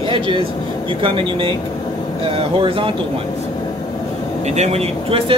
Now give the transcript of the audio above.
Edges, you come and you make horizontal ones. And then when you twist it,